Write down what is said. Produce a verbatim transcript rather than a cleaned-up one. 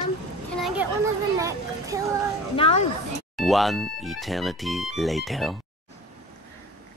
Can I get one of the neck pillows? No. One eternity later.